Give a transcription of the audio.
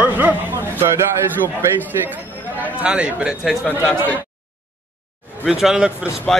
So that is your basic thali, but it tastes fantastic. We've been trying to look for the spice.